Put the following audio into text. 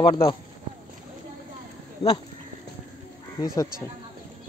আবার দাও না, মিস হচ্ছে।